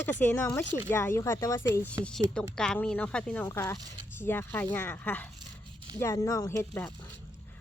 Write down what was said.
ก็สิให้น้องมาฉีดยาอยู่ค่ะ แต่ว่าสิฉีดตรงกลางนี่เนาะค่ะพี่น้องค่ะ ฉีดยาฆ่าหญ้าค่ะ ย้านน้องเฮ็ดแบบ